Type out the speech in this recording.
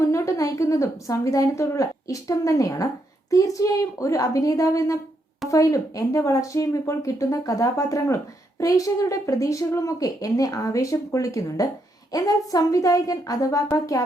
മുന്നോട്ട് നയിക്കുന്നതും സംവിധാനത്തോടുള്ള ഇഷ്ടം തന്നെയാണ്. തീർച്ചയായും ഒരു അഭിനേതാവ് എന്ന പ്രൊഫൈലും എന്റെ വളർച്ചയും ഇപ്പോൾ കിട്ടുന്ന കഥാപാത്രങ്ങളും പ്രേക്ഷകരുടെ പ്രതീക്ഷകളുമൊക്കെ എന്നെ ആവേശം കൊള്ളിക്കുന്നുണ്ട്. എന്നാൽ സംവിധായകൻ അഥവാ